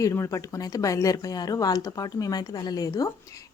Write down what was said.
ఇడుముడి పట్టుకుని అయితే బయలుదేరిపోయారు. వాళ్ళతో పాటు మేమైతే వెళ్ళలేదు.